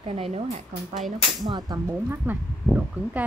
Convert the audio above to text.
Cây này nếu hạ còn tay nó cũng tầm 4H này, độ cứng cao.